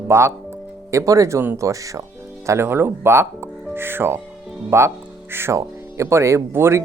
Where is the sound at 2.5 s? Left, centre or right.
Right.